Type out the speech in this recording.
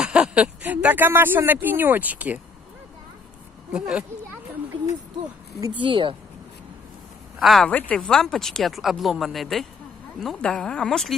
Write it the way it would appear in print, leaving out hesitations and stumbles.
Так, а Маша на пенечке. Там гнездо. Где? А, в этой, в лампочке обломанной, да? Ну да. А может,